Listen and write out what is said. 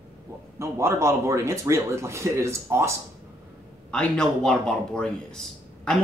No, water bottle boarding, it's real. It is awesome. I know what water bottle boarding is. I'm